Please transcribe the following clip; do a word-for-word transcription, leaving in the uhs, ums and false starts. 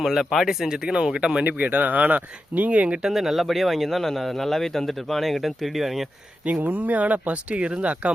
இல்லை, பாட்டி செஞ்சதுக்கு நான் உங்ககிட்ட மன்னிப்பு கேட்டேன். ஆனால் நீங்கள் என்கிட்ட இருந்து நல்லபடியாக வாங்கியிருந்தா நான் ந- நல்லாவே தந்துட்டு இருப்பேன். ஆனால் என்கிட்ட இருந்து திருடி வாங்க. நீங்கள் உண்மையான ஃபஸ்ட்டு இருந்த அக்கா.